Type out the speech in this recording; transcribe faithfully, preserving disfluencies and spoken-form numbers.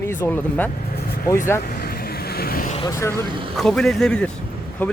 İyi zorladım ben. O yüzden Başarılı bir gün. Kabul edilebilir. Kabul.